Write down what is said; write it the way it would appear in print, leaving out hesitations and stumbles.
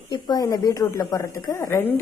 இப்போ இந்த பீட்ரூட்டில் போடுறதுக்கு 2